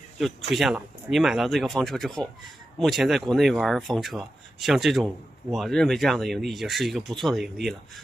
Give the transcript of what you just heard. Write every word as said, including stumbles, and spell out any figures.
就出现了。你买了这个房车之后，目前在国内玩房车，像这种我认为这样的营地已经是一个不错的营地了。